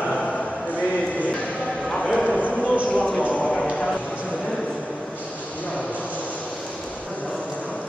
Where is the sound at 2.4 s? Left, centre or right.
Left.